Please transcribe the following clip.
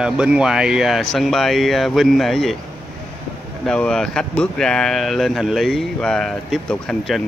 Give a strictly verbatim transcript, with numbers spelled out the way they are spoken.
Bên ngoài sân bay Vinh này cái gì? Đầu khách bước ra lên hành lý và tiếp tục hành trình.